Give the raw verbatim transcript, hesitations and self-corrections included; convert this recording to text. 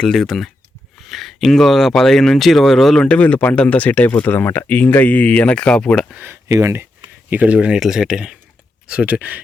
ఎట్లా దిగుతున్నాయి. ఇంకో పదహైదు నుంచి ఇరవై రోజులు ఉంటే వీళ్ళు పంట అంతా సెట్ అయిపోతుంది అన్నమాట. ఇంకా ఈ వెనక కాపు కూడా ఇదిగోండి, ఇక్కడ చూడండి ఎట్లా సెట్ అయినాయి. సో.